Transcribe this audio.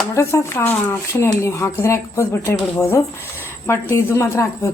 Tomato sauce optional, ನೀವು ಹಾಕಿದ್ರೆ ಹಾಕ್ಬೋದು, ಬಿಟ್ಟರೆ ಬಿಡ್ಬೋದು. ಬಟ್ ಇದು ಮಾತ್ರ ಹಾಕಬೇಕು.